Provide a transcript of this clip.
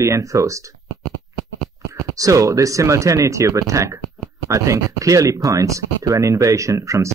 Enforced. So, this simultaneity of attack, I think, clearly points to an invasion from